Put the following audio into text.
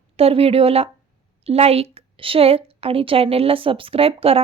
तर व्हिडिओला like, share आणि चॅनेलला सबस्क्राईब करा.